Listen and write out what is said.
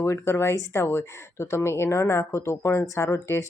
Avoid કરવા ઈચ્છતા હોય તો તમે એ ન નાખો તો પણ સારો ટેસ્ટ.